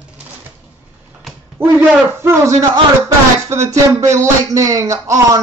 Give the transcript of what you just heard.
We got a Frozen Artifacts for the Tampa Bay Lightning on